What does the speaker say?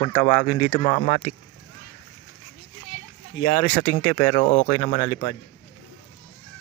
Kung tawagin dito mga kamatik. Yari sa tingte pero okay naman nalipad.